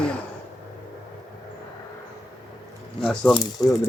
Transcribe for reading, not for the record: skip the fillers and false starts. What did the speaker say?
Aswang puyo.